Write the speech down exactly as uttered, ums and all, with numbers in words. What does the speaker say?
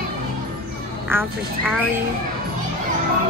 Alfred Talley.